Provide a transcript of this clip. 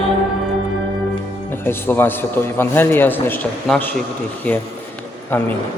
Нехай слова Святого Євангелія знищать наші гріхи. Амінь.